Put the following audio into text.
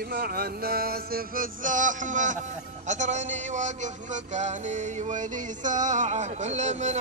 مع الناس في الزحمة، أثرني واقف مكاني ولي ساعة، كل من.